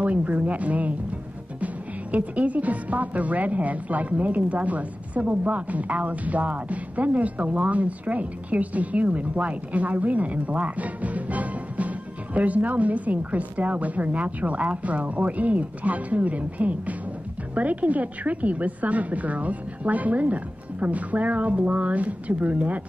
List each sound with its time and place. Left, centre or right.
0.0 s a woman's voice: right
2.1 s a woman's voice: right